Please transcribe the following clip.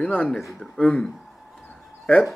Annesidir. Ümm. Eb.